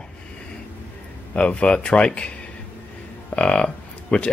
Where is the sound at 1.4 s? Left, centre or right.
Left.